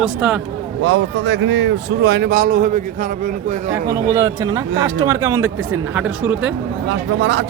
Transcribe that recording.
অবস্থা? অবস্থা তো এখানে শুরু হয়নি, ভালো হবে কি খারাপ হবে কই এখনো বোঝা যাচ্ছে না। না কাস্টমার কেমন দেখতেছেন হাটের শুরুতে? কাস্টমার।